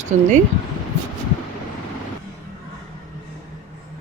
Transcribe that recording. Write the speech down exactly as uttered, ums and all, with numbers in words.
వస్తుంది.